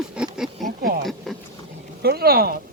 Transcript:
Apa? Benar.